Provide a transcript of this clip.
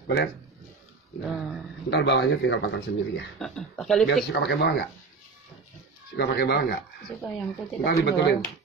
Boleh? Nah, ntar bawahnya tinggal pasang sendiri ya. Pakai lipstick. Biar suka pakai bawah nggak? Suka pakai bawah nggak? Suka yang putih. Ntar dibetulin.